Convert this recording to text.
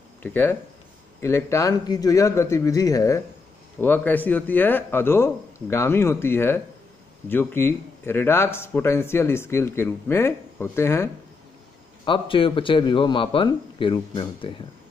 ठीक है, इलेक्ट्रॉन की जो यह गतिविधि है वह कैसी होती है? अधोगामी होती है, जो कि redox potential scale के रूप में होते हैं, अपचय उपचय विभव मापन के रूप में होते हैं।